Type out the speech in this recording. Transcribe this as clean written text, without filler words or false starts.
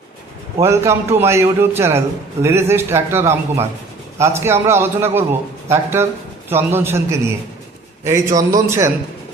Welcome to my YouTube channel lyricist actor Ramkumar. আজকে আমরা আলোচনা করব অ্যাক্টর চন্দন সেনকে নিয়ে। এই চন্দন সেন।